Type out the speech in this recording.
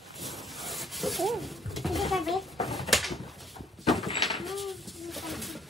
Ooh, is it fabric? Oh,